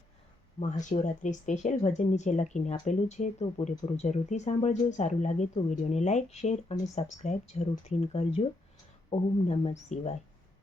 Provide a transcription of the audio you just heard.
Mahashivratri special ભજન નીચે લખીને આપેલું છે, તો પૂરેપૂરું જરૂરથી સાંભળજો. સારું લાગે તો વિડીયોને લાઇક, શેર અને સબસ્ક્રાઈબ જરૂરથી કરજો. ઓમ નમઃ શિવાય.